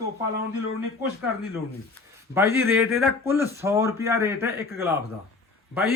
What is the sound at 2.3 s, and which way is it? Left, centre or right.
Speech, centre.